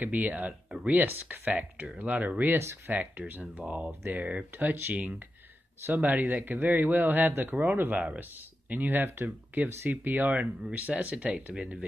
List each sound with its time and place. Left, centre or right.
0.0 s a man's voice: right